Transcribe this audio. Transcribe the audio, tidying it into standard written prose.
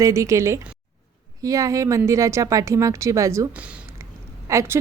खरेदी केले. ही आहे मंदिराच्या पाठीमागची बाजू. ॲक्च्युली.